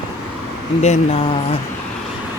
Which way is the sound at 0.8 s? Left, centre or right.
Left.